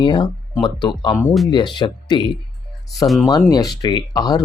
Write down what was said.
ಮತ್ತು ಅಮೂಲ್ಯ ಶಕ್ತಿ ಸನ್ಮಾನ್ಯ ಶ್ರೀ ಆರ್.